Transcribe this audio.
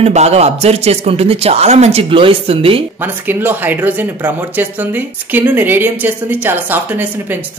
బాగా అబ్జర్వ్ చేసుకుంటుంది, చాలా మంచి గ్లో ఇస్తుంది. మన స్కిన్ లో హైడ్రోజన్ ని ప్రమోట్ చేస్తుంది, స్కిన్ ని రేడియం చేస్తుంది, చాలా సాఫ్ట్నెస్ ని పెంచుతుంది.